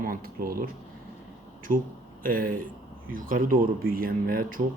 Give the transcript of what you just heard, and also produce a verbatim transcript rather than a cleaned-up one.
Mantıklı olur. Çok e, yukarı doğru büyüyen veya çok.